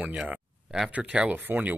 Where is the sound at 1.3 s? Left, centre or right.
Right.